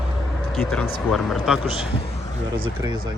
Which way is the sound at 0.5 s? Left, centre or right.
Centre.